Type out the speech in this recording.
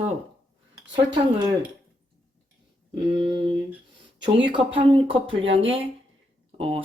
설탕을 종이컵 한 컵 분량에.